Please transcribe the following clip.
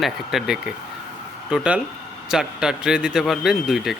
এক একটা ডেকে। টোটাল 4টা ট্রে দিতে পারবেন দুই ডেকে।